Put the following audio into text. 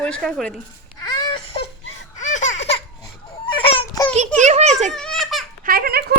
পরিষ্কার করে দিই। কি কি হয়েছে? হ্যাঁ, এখানে খুব।